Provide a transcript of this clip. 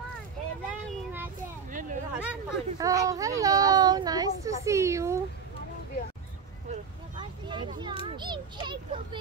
Oh, hello. Nice to see you. این کیکو.